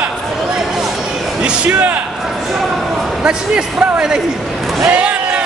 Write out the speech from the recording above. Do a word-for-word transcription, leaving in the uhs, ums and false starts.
Еще! Начни с правой ноги.